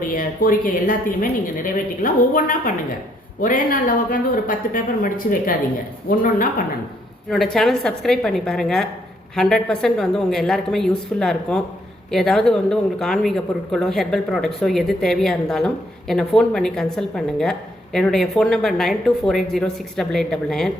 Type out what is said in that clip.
கோரிக்கை எல்லாத்தையுமே நீங்கள் நிறைவேற்றிக்கலாம். ஒவ்வொன்றா பண்ணுங்கள். ஒரே நாளில் உட்காந்து ஒரு 10 பேப்பர் மடித்து வைக்காதீங்க, ஒன்று ஒன்றா பண்ணணும். என்னோடய சேனல் சப்ஸ்கிரைப் பண்ணி பாருங்கள். 100% வந்து உங்கள் எல்லாருக்குமே யூஸ்ஃபுல்லாக இருக்கும். ஏதாவது வந்து உங்களுக்கு ஆன்மீக பொருட்களோ ஹெர்பல் ப்ராடக்ட்ஸோ எது தேவையாக இருந்தாலும் என்னை ஃபோன் பண்ணி கன்சல்ட் பண்ணுங்கள். என்னுடைய ஃபோன் நம்பர் 9248068899.